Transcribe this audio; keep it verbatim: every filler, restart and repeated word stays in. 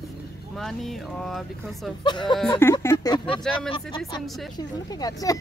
Money or because of uh, the German citizenship. She's looking at you.